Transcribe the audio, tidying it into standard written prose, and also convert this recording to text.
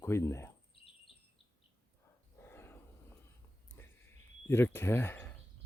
있네요. 이렇게.